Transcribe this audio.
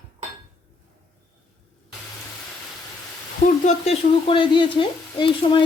Foot ধরতে শুরু করে দিয়েছে। এই সময়।